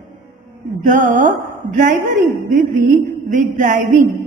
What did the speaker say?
The driver is busy with driving.